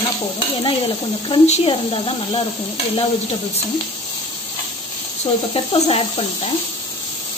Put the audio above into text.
போதும். ஏன்னா இதில் கொஞ்சம் க்ரன்ச்சியாக இருந்தால் தான் நல்லாயிருக்கும் எல்லா வெஜிடபிள்ஸும். ஸோ இப்போ பெப்பர்ஸ் ஆட் பண்ணிட்டேன்.